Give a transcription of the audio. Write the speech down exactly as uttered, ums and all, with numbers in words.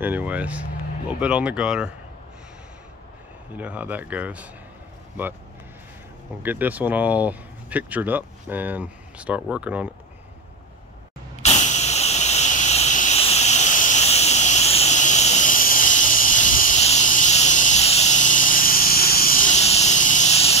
Anyways, a little bit on the gutter. You know how that goes. But we'll get this one all pictured up and start working on it.